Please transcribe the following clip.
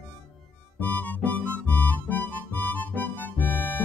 (no speech)